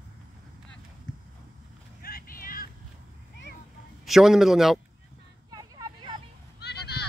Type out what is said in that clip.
Show in the middle now.